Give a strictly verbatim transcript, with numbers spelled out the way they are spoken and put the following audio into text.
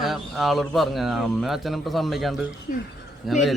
ആളോട് പറഞ്ഞ അമ്മയും അച്ഛനും ഇപ്പൊ സമ്മതിക്കാണ്ട് ഞാൻ.